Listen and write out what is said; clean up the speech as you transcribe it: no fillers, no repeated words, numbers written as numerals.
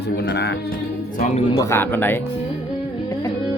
0 นะ 2-1 บ่ขาดปานใด